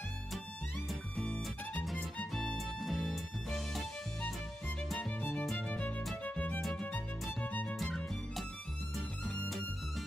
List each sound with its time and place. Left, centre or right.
2.3 s music: centre
5.7 s music: left
6.6 s music: centre